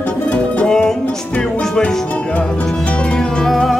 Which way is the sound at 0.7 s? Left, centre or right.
Centre.